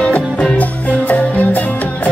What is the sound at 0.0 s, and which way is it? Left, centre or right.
Music, left.